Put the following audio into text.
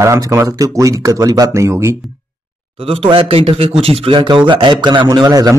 आराम से कमा सकते हो, कोई दिक्कत वाली बात नहीं होगी। तो दोस्तों ऐप का इंटरफेस कुछ इस प्रकार का होगा। ऐप का नाम होने वाला है।